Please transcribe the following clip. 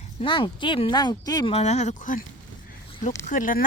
นั่งจิ้มนั่งจิ้มเอานะคะทุกคน ลุกขึ้นแล้ว